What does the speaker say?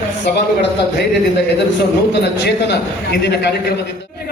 ಸವಾಲುಗಳತ್ತ ಧೈರ್ಯದಿಂದ ಎದುರಿಸುವ ನೂತನ ಚೇತನ ಇಂದಿನ ಕಾರ್ಯಕ್ರಮದಿಂದ.